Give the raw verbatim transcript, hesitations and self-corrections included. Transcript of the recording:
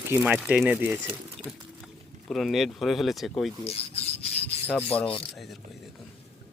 কি মাছটা এনে দিয়েছে, পুরো নেট ভরে ফেলেছে কই দিয়ে, সব বড় বড় সাইজের কই দেখুন।